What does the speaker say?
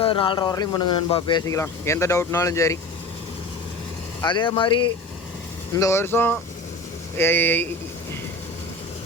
4:30 வரலையும் பண்ணுங்க நண்பா, பேசிக்கலாம் எந்த டவுட்னாலும் சரி. அதே மாதிரி இந்த வருஷம்.